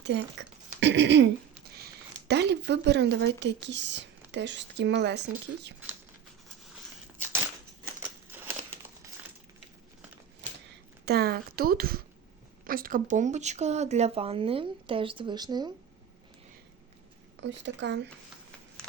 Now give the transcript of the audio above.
Так. Далі виберемо, давайте якийсь теж ось такий малесенький. Так, тут ось така бомбочка для ванни, теж з вишнею. Ось така.